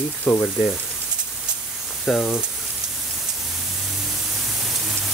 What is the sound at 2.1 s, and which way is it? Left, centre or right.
Speech, centre.